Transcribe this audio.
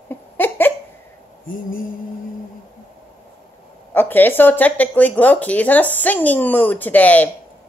Okay, so technically Glowki's in a singing mood today.